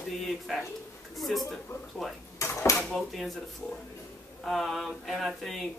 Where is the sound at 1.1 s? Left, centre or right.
Centre.